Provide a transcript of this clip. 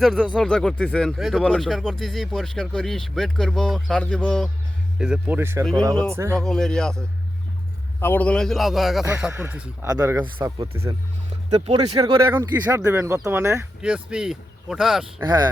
চর্চা করতেছেন একটু বলেন তো। পরিষ্কার করতেছি, পরিষ্কার করিস, বেড করব, সার দিব। এই যে পরিষ্কার করা হচ্ছে, রকম এরিয়া আছে, আবর্জনা হয়েছিল, আদা গাছ সাফ করতেছি। আদার গাছ সাফ করতেছেন। তো পরিষ্কার করে এখন কি সার দেবেন বর্তমানে? TSP, potash. হ্যাঁ।